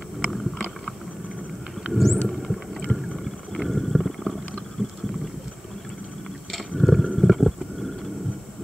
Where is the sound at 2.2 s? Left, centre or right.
Centre.